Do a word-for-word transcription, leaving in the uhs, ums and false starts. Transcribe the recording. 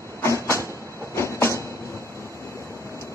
(no speech)